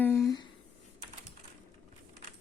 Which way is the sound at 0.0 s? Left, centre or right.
Centre.